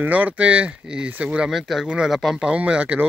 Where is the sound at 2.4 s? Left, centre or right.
Centre.